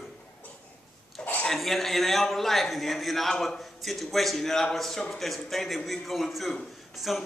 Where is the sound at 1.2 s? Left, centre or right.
Centre.